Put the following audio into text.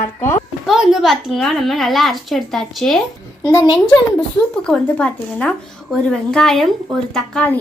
இருக்கும். இப்போ வந்து பார்த்திங்கன்னா நம்ம நல்லா அரைச்சி எடுத்தாச்சு. இந்த நெஞ்செலும்பு சூப்புக்கு வந்து பார்த்திங்கன்னா ஒரு வெங்காயம், ஒரு தக்காளி.